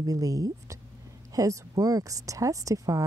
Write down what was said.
Believed, his works testify.